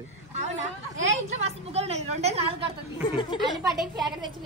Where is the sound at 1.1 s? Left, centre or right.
Right.